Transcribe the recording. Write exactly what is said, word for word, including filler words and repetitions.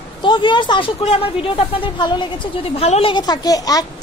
তো ভিউয়ার্স, আশা করি আমার ভিডিওটা আপনাদের ভালো লেগেছে। যদি ভালো লেগে থাকে এক